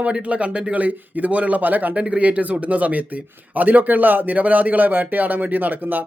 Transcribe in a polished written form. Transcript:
വേണ്ടിയിട്ടുള്ള കണ്ടന്റുകൾ ഇതുപോലുള്ള പല കണ്ടന്റ് ക്രിയേറ്റേഴ്സും ഇടുന്ന സമയത്ത് അതിലൊക്കെയുള്ള നിരപരാധികളെ വേട്ടയാടാൻ വേണ്ടി നടക്കുന്ന.